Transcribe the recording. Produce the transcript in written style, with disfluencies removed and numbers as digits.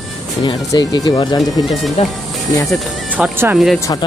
यहाँबाट चाहिँ के के भएर जान्छ फिल्टर सिल्टर। यहाँ चाहिँ छत छ, हामी चाहिँ छत।